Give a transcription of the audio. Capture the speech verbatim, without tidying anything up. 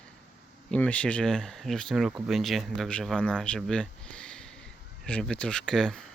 I myślę, że, że w tym roku będzie dogrzewana, żeby, żeby troszkę.